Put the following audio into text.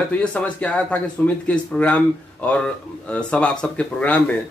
मैं तो ये समझ के आया था कि सुमित के इस प्रोग्राम और सब आप सबके प्रोग्राम में।